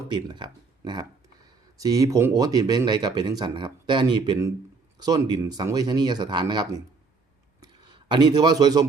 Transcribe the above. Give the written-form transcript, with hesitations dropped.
ตินนะครับ สีผงโอวัลตินเป็นจั่งใดก็เป็นจั่งซั้นนะครับ แต่อันนี้เป็นโซนดินสังเวชนียสถานนะครับนี่ อันนี้ถือว่าสวยสม